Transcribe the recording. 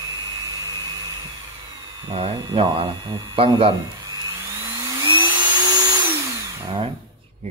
Đấy, nhỏ này, tăng dần. Đấy.